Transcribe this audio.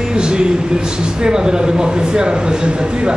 Crisi del sistema della democrazia rappresentativa.